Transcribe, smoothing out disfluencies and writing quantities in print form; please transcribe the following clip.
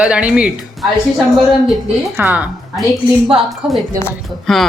हळद आणि मीठ. आळशी 100 ग्राम घेतली. आणि एक लिंब अख्खं घेतलं मोठं.